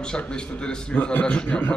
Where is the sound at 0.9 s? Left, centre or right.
Left.